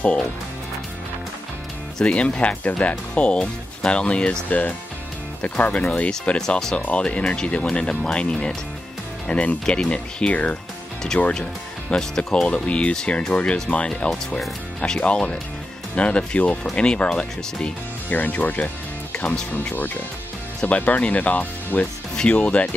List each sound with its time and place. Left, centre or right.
2.0 s speech: centre
11.9 s speech: centre
18.1 s speech: left
19.1 s speech: centre
20.6 s speech: left
22.1 s speech: centre